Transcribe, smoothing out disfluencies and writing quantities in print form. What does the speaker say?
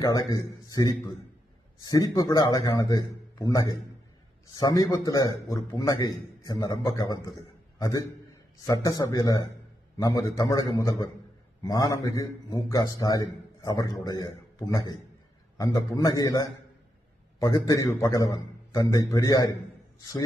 அழகு சிரிப்பு, சிரிப்பை விட அழகானது புன்னகை. சமீபத்துல ஒரு புன்னகை என்னை ரொம்ப கவர்ந்தது. அது சட்டசபையில நமது தமிழக முதல்வர் மானமிகு மு.க. ஸ்டாலின் அவர்களுடைய புன்னகை. அந்த புன்னகையில பகுத்தறிவு பகலவன் தந்தை பெரியாரின் சுய